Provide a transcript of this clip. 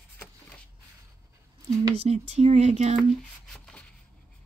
Here's Neytiri again.